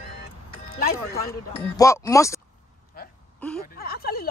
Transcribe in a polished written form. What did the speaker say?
Light the candle down. But must. I actually.